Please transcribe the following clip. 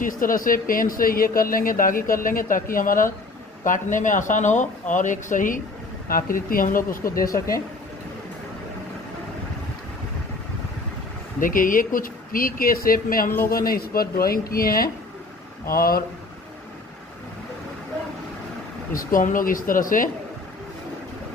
इस तरह से पेन से ये कर लेंगे, दागी कर लेंगे, ताकि हमारा काटने में आसान हो और एक सही आकृति हम लोग उसको दे सकें। देखिए ये कुछ पी के शेप में हम लोगों ने इस पर ड्राइंग किए हैं और इसको हम लोग इस तरह से।